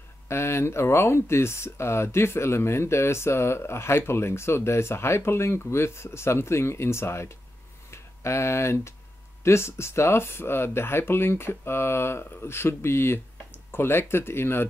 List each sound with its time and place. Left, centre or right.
0.3 s speech: left